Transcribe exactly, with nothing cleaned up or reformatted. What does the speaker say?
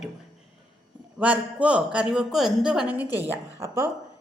വറുക്കുകയോ കറി വെക്കുകയോ എന്ത് വേണമെങ്കിലും ചെയ്യാം. അപ്പോൾ.